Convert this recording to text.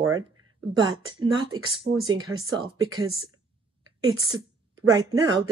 But not exposing herself, because it's right now.